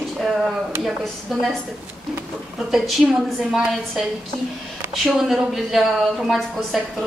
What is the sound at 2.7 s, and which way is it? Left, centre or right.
A woman's voice, centre.